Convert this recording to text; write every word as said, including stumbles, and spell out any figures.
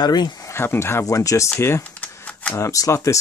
Battery, happen to have one just here. Um, slot this